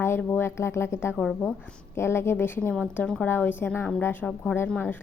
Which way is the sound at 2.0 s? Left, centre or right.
Left.